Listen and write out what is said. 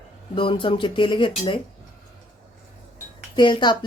2 चमचे तेल घेतलंय. तेल तापलं.